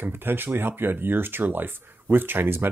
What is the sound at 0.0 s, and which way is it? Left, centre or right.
Speech, right.